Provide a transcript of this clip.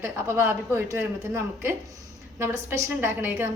അപ്പോൾ ബാബി പോയിട്ട് വരുമ്പോഴത്തേന് നമുക്ക് നമ്മുടെ സ്പെഷ്യൽ ഉണ്ടാക്കണേക്ക്.